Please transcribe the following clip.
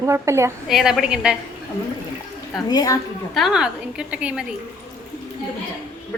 കുഴപ്പമില്ല. ഏതാ പിടിക്കണ്ടേ? ഒന്നും പിടിക്കണ്ട, നീ ആക്കിക്കോ. താ, എനിക്ക് ഒറ്റ കൈ മതി. ഇത് പിടിച്ചോ.